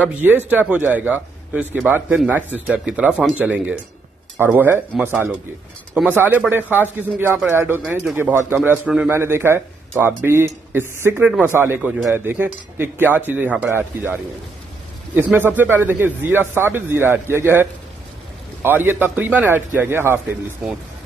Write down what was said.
जब ये स्टेप हो जाएगा तो इसके बाद फिर नेक्स्ट स्टेप की तरफ हम चलेंगे और वो है मसालों की। तो मसाले बड़े खास किस्म के यहाँ पर ऐड होते हैं जो कि बहुत कम रेस्टोरेंट में मैंने देखा है। तो आप भी इस सीक्रेट मसाले को जो है देखें कि क्या चीजें यहाँ पर ऐड की जा रही हैं। इसमें सबसे पहले देखिए जीरा, साबित जीरा ऐड किया गया है और ये तकरीबन ऐड किया गया half table spoon.